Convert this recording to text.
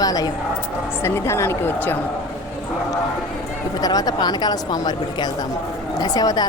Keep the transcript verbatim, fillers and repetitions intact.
దేవాలయం సన్నిధానానికి వచ్చాము. ఇప్పుడు తర్వాత పానకాల స్వామివారి గుడికి వెళ్తాము. దశావతార.